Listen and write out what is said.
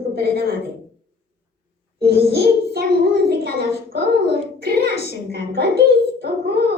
Передавати. Лється музика навколо, Крашенка. Котись по колу.